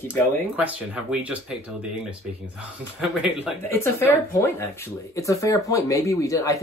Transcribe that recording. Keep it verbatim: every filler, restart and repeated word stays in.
Keep going. Question, have we just picked all the English-speaking songs that we like? It's a fair point, actually. It's a fair point. Maybe we did. I